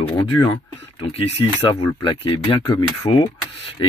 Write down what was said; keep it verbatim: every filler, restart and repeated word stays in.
Rendu, hein. Donc ici, ça, vous le plaquez bien comme il faut. Et